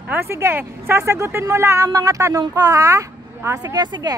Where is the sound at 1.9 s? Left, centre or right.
Right.